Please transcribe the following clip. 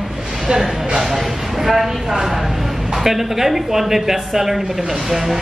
Kaya natagay mi ko anday bestseller ni Madam Anjay.